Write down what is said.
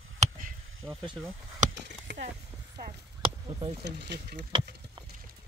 رو فش رو. سر سر. تو تا.